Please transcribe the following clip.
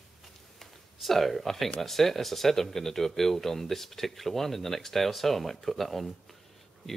So I think that's it. As I said, I'm going to do a build on this particular one in the next day or so. I might put that on